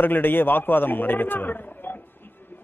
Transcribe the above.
அவர்களிடையே வாக்குவாதம் நடைபெற்று வருகிறது.